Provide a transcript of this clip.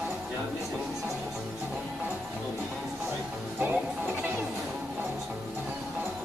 Now, this is just for expression. Normally you use a trademark, but unfortunately the L does.